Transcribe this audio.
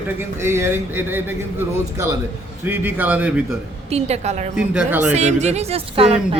এটা কিন্তু এই ইয়ারিং, এটা কিন্তু রোজ কালারে, 3D কালারের ভিতরে। তিনটা কালারের তিনটা কালার। সেম জিনিস, জাস্ট সেম।